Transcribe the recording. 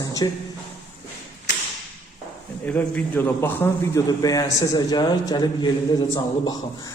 Ki, yəni evə videoda baxın, videoda bəyənsəz əgər, gəlib yerində də canlı baxın.